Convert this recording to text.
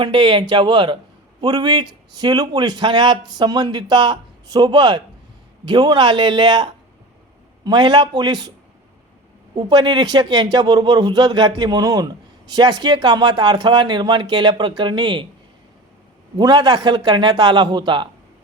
लोखंडे यांच्यावर पूर्वीच सेलू पोलीस ठाण्यात संबंधितासोबत घेऊन आलेल्या महिला पोलीस उपनिरीक्षक यांच्याबरोबर हुज्जत घातली म्हणून शासकीय कामात अडथळा निर्माण केल्याप्रकरणी गुन्हा दाखल करण्यात आला होता.